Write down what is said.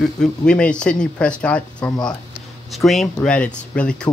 We made Sidney Prescott from Scream Red. It's really cool.